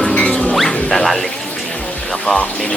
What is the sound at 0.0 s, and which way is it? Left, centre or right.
Dog, left.